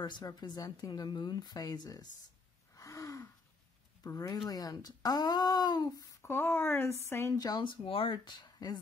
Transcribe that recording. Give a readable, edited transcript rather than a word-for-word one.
Representing the moon phases. Brilliant. Oh, of course, St. John's wort is